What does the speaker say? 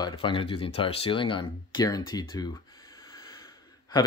But if I'm going to do the entire ceiling, I'm guaranteed to have